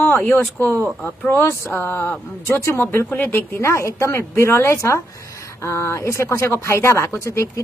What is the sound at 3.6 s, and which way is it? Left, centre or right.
Speech, left.